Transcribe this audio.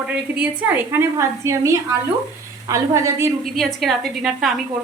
রেখে দিয়েছি। আর এখানে ভাজছি আমি আলু ভাজা দিয়ে রুটি দিয়ে আজকে রাতের ডিনারটা আমি করবো।